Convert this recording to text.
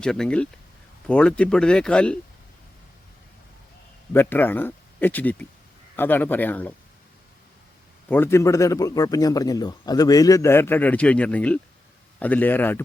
വെച്ചിട്ടുണ്ടെങ്കിൽ പോളിത്തീൻ പടുതേക്കാൾ ബെറ്ററാണ് HDP. അതാണ് പറയാനുള്ളത്. പോളിത്തീൻ പടുതയുടെ കുഴപ്പം ഞാൻ പറഞ്ഞല്ലോ, അത് വെയിൽ ഡയറക്റ്റായിട്ട് അടിച്ചു കഴിഞ്ഞിട്ടുണ്ടെങ്കിൽ അത് ലെയറായിട്ട്.